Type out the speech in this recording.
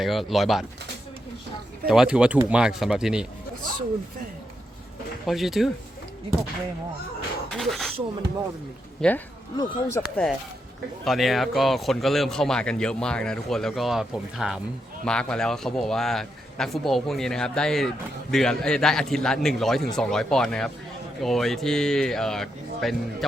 ก็100บาท แต่ว่าถือว่าถูกมากสำหรับที่นี่ That's so unfair. What did you do? You got way more. You got so many more than me. Yeah. Look, I was up there. ตอนนี้นะครับก็คนก็เริ่มเข้ามากันเยอะมากนะทุกคนแล้วก็ผมถามมาร์กมาแล้วเขาบอกว่านักฟุตบอลพวกนี้นะครับได้เดือนเอ้ยได้อาทิตย์ละ 100ถึง200 ปอนด์นะครับ โดยที่เป็นเจ้า